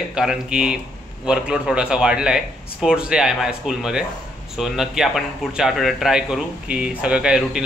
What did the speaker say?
कारण की वर्कलोड थोडासा वाढला आहे. स्पोर्ट्स डे आहे माझ्या स्कूलमध्ये. सो नक्की आपण पुढच्या आठवड्यात ट्राय करू की सगळं काही रुटीन.